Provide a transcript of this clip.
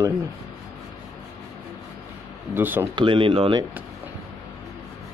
Do some cleaning on it.